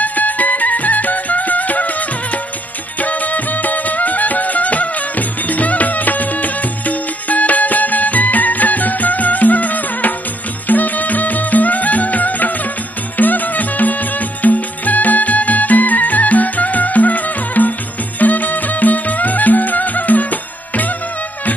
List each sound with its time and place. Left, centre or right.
0.0 s music: left